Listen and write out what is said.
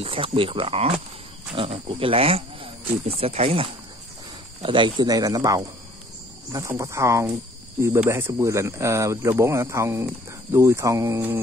Khác biệt rõ của cái lá thì mình sẽ thấy là ở đây trên đây là nó bầu, nó không có thon như BB260 là R4 là nó thon đuôi thon.